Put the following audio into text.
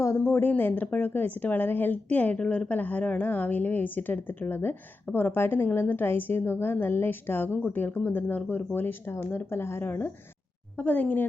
ഗോതമ്പ് പൊടിയും നേന്ത്രപ്പഴമൊക്കെ വെച്ചിട്ട് വളരെ ഹെൽത്തി ആയിട്ടുള്ളൊരു പലഹാരമാണ് ആവിയിൽ വേവിച്ചിട്ട് എടുത്തിട്ടുള്ളത്. അപ്പോൾ ഉറപ്പായിട്ട് നിങ്ങളൊന്ന് ട്രൈ ചെയ്ത് നോക്കുക, നല്ല ഇഷ്ടമാകും. കുട്ടികൾക്കും മുതിർന്നവർക്കും ഒരുപോലെ ഇഷ്ടമാവുന്ന ഒരു പലഹാരമാണ്. അപ്പോൾ അതെങ്ങനെയാണ്